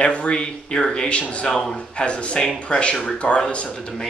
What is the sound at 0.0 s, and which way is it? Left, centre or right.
Speech, left.